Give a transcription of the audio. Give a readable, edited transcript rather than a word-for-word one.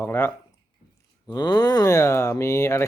องแล้ว มีอะไร